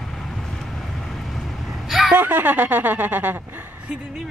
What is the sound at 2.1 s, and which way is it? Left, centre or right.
A woman's voice, right.